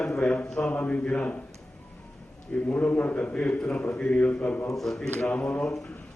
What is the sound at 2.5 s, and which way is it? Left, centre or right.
Speech, left.